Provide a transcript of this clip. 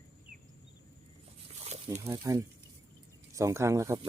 มีฮอยพันสองครั้งแล้วครับ